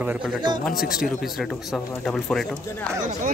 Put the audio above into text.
60 రూపాయలు rate, 160 rupees rate, 448.